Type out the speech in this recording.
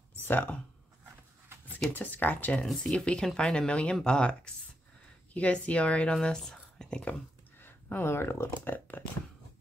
So let's get to scratching and see if we can find $1 million. You guys see all right on this? I think I'll lower it a little bit, but.